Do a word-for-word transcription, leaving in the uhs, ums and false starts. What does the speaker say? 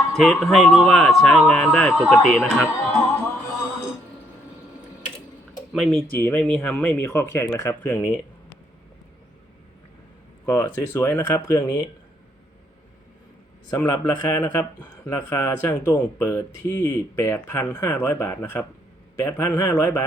Test ให้รู้ว่าใช้งานได้ปกตินะครับ ไม่มีจี่ไม่มีฮัมไม่มีข้อแคกนะครับ เครื่องนี้ ก็สวยๆนะครับ เครื่องนี้ สำหรับราคานะครับ ราคาช่างโต้งเปิดที่ แปดพันห้าร้อย บาทนะครับ แปดพันห้าร้อย บาท